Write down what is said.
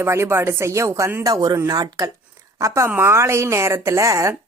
வழிபாடு செய்ய உகந்த ஒரு நாட்கள். அப்ப மாலை நேரத்துல.